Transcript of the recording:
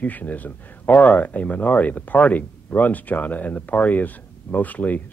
Confucianism are a minority. The party runs China, and the party is mostly